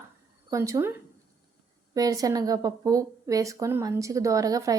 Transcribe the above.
కొంచెం వేరుశనగ పప్పు వేసుకొని మంచిగా దోరగా ఫ్రై.